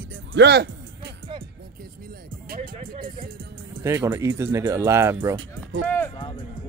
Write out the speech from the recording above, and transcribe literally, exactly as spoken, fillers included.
Yeah. They're gonna eat this nigga alive, bro.